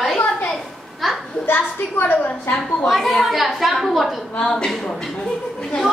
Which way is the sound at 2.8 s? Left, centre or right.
Centre.